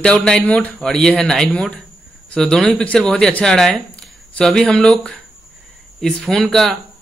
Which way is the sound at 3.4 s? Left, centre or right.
Centre.